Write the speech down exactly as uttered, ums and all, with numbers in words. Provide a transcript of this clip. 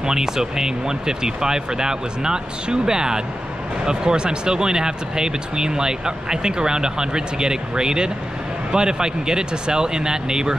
twenty, so paying one fifty-five for that was not too bad. Of course, I'm still going to have to pay between like, I think around a hundred to get it graded. But if I can get it to sell in that neighborhood,